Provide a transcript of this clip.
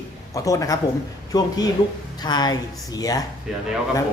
ขอโทษนะครับผมช่วงที่ลูกชายเสีย เสียแล้วครับผม